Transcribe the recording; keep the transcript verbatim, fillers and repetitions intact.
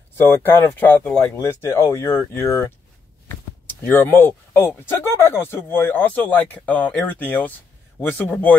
So it kind of tried to like list it. Oh, you're you're you're a mole. Oh, to go back on Superboy, also like um, everything else with Superboy.